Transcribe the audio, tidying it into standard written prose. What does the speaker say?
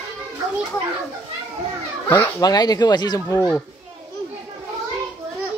ບໍ່ມີຄົນຢູ່. ວ່າໄງນີ້ຄືວ່າສີຊົມພູ?